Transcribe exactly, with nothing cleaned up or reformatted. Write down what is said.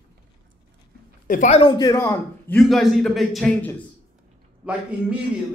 If I don't get on, you guys need to make changes, like immediately.